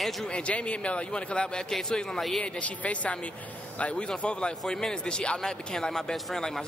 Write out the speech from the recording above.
Andrew and Jamie hit me up like, you want to collab with FKA Twigs? And I'm like, yeah. Then she FaceTimed me. Like, we was on the phone for like 40 minutes. Then she automatically became like my best friend, like my